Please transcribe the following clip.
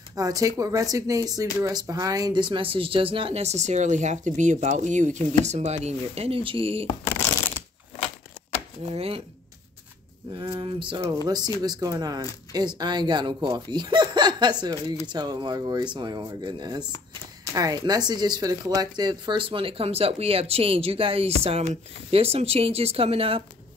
Take what resonates, leave the rest behind. This message does not necessarily have to be about you. It can be somebody in your energy. All right. So let's see what's going on. I ain't got no coffee. So you can tell with my voice, I'm like, oh my goodness. All right, messages for the collective. First one that comes up, we have change. You guys, there's some changes coming up.